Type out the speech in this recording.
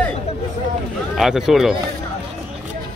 Hace zurdo.